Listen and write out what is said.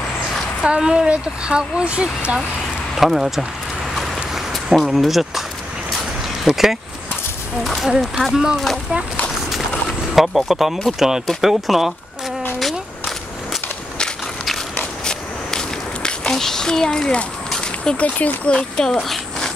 아무래도 가고 싶다. 다음에 가자. 오늘 너무 늦었다. 오케이? 응, 오늘 밥 먹어야 돼? 밥 아까 다 먹었잖아. 또 배고프나? 아니. 다시 할래. 이거 들고 있어.